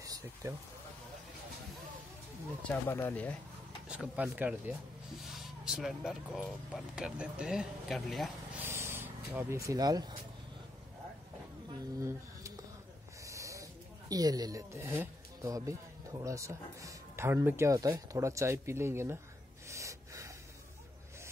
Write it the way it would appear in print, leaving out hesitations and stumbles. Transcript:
सकते हो। ये चाय बना लिया है, इसको बंद कर दिया, सिलेंडर को बंद कर देते हैं, कर लिया। तो अभी फ़िलहाल ये ले लेते हैं। तो अभी थोड़ा सा ठंड में क्या होता है, थोड़ा चाय पी लेंगे ना।